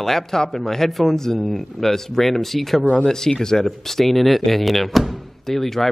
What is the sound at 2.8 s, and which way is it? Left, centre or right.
Speech, left.